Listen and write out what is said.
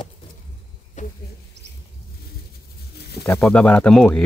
Até a pobre da barata morreu.